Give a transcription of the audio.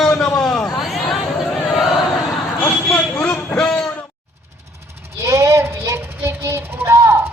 నమః. అస్మద్గురుభ్యో. ఏ వ్యక్తికి కూడా.